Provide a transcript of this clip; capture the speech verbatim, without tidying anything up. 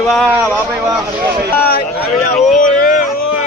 વાહ વાહ ભાઈ વાહ.